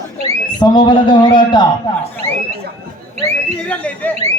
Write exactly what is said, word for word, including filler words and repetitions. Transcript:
ಸಮಬಲದ ಹೋರಾಟ.